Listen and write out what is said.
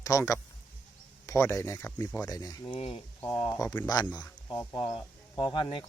ท้องกับพ่อใดแน่ครับ มีพ่อใดแน่ มีพ่อ พ่อพื้นบ้านบ่ พ่อพันธุ์ใน